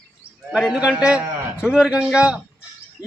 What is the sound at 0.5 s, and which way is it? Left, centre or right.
A man's voice, centre.